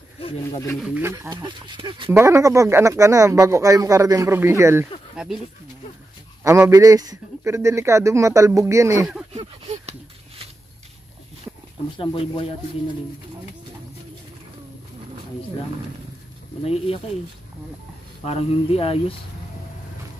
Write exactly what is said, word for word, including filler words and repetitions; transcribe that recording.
Yan ang gagamitin mo. Aha. Baka nakapag-anak ka na bago kayo makarating provincial. Mabilis naman. Ah, mabilis. Pero delikado, matalbog yan eh. Kamusta ang buhay-buhay, Ate Ginalyn? Ayos lang. Ayos lang. Naiiyak ka eh. Parang hindi ayos.